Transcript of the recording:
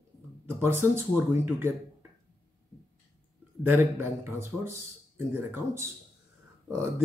The persons who are going to get direct bank transfers in their accounts,